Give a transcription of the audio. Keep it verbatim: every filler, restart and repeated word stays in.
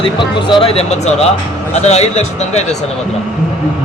ಇಪ್ಪತ್ಮೂರು ಸಾವಿರ, ಇದು ಎಂಬತ್ತು ಸಾವಿರ. ಅದರ ಐದು ಲಕ್ಷ ತನಕ ಇದೆ ಸರ್ ನಮ್ಮ ಹತ್ರ.